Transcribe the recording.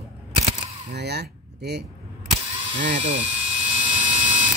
Nah ya, jadi nah itu.